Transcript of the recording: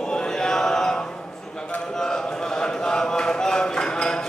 सुखकर्ता.